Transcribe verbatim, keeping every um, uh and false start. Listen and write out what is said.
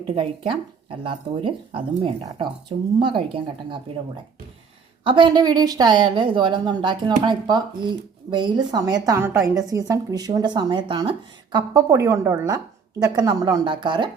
ഇട്ട് കഴിക്കാം, അല്ലാത്തവർ അതും വേണ്ട കേട്ടോ, ചുമ്മാ കഴിക്കാം കട്ടൻ കാപ്പിയുടെ കൂടെ. അപ്പോൾ എന്റെ വീഡിയോ ഇഷ്ടമായാൽ ഇതുപോലെ ഒന്ന് ഉണ്ടാക്കി നോക്കണം. ഇപ്പോൾ ഈ വെയിൽ സമയത്താണ് കേട്ടോ, അതിന്റെ സീസൺ, വിഷുവിന്റെ സമയത്താണ് കപ്പപ്പൊടി കൊണ്ടുള്ള ഇതൊക്കെ നമ്മൾ ഉണ്ടാക്കാറ്.